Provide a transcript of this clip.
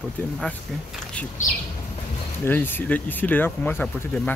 Porter masque. Hein. Ici, les gens commencent à porter des masques.